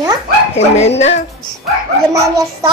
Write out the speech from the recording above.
Jimena. Jimena.